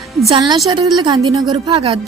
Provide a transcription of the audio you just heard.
जालना शहरातील गांधीनगर भागात.